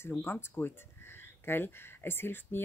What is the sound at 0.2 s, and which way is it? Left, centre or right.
Speech, left.